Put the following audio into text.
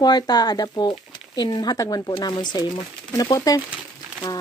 Kwarta, ada po, inhatag man po namon sa imo. Ano po, te?